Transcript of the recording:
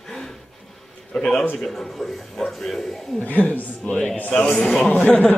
Okay, that was a good one. That's pretty. Look at his legs. That was